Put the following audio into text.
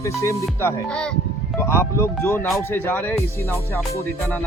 पे same दिखता है। तो आप लोग जो नाव से जा रहे हैं, इसी नाव से आपको रिटर्न आना।